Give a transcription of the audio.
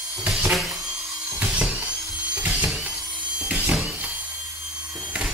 (no speech)